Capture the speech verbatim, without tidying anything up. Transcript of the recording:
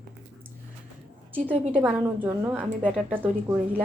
চিতই পিঠে বানানোর জন্য আমি ব্যাটারটা তৈরি করে নিলাম।